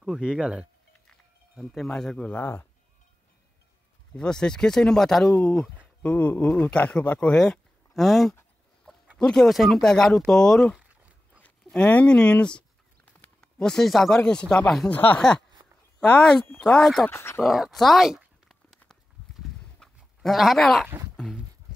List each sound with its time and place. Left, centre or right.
0.2 s speech: centre
1.6 s speech: centre; by 2.7 s left
4.1 s speech: centre
6.0 s speech: left
7.9 s speech: centre
10.8 s a sound: centre
11.4 s a sound: centre
13.4 s speech: centre
14.9 s speech: left
15.1 s speech: centre
17.1 s speech: left
17.4 s a sound: centre
19.8 s goat: centre
20.2 s speech: centre